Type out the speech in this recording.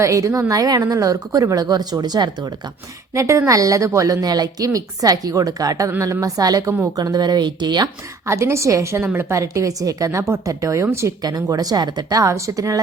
എരി നന്നായി വേണമെന്നുള്ളവർക്ക് കുരുമുളക് കുറച്ചുകൂടി ചേർത്ത് കൊടുക്കാം. എന്നിട്ട് ഇത് നല്ലതുപോലെ ഒന്ന് ഇളക്കി മിക്സ് ആക്കി കൊടുക്കുക കേട്ടോ. നല്ല മസാലയൊക്കെ മൂക്കണത് വരെ വെയിറ്റ് ചെയ്യാം. അതിനുശേഷം നമ്മൾ പുരട്ടി വെച്ചേക്കുന്ന പൊട്ടറ്റോയും ചിക്കനും കൂടെ ചേർത്തിട്ട് ആവശ്യത്തിനുള്ള